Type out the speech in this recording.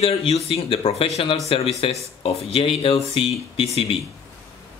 Using the professional services of JLCPCB.